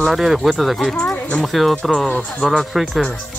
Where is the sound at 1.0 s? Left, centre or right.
Centre.